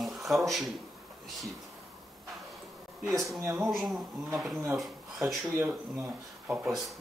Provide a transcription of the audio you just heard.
Хороший хит. Если мне нужен, например, хочу я попасть.